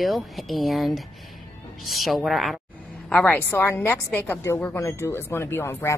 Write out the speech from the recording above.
And show what our... All right, so our next makeup deal we're going to do is going to be on